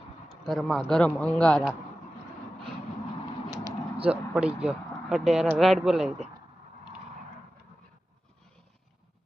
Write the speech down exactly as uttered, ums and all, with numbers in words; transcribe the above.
ગરમા ગરમ અંગારા. જો પડી ગયો અડે, એને રાઈડ બોલાવી દે.